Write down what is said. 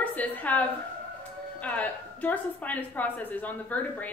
Horses have dorsal spinous processes on the vertebrae.